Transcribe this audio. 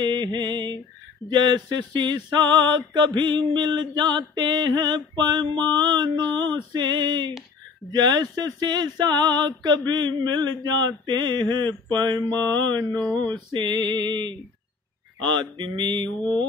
हैं। जैसे शीशा कभी मिल जाते हैं पैमानों से, जैसे शीशा कभी मिल जाते हैं पैमानों से। आदमी वो।